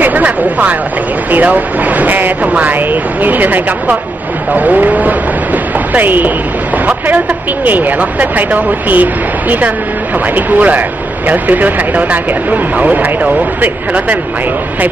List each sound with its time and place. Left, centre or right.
0.0 s speech: right
7.6 s speech: right